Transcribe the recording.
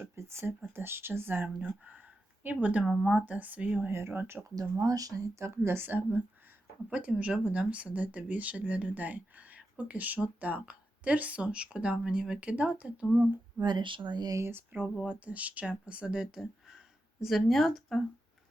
Підсипати ще землю. І будемо мати свій огірочок домашній, так для себе, а потім вже будемо садити більше для людей. Поки що так. Тирсу шкода мені викидати, тому вирішила я її спробувати ще посадити зернятка.